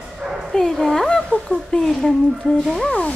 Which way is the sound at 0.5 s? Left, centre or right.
Centre.